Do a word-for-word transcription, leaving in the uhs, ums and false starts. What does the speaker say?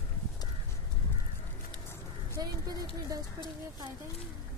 Sir इन पे तो इतनी डस्ट पड़ी हुई है, फायदा ही नहीं।